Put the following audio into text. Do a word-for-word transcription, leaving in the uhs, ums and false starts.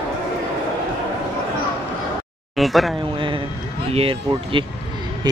ऊपर आए हुए हैं ये एयरपोर्ट की।